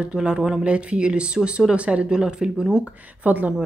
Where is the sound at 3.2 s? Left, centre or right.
Right.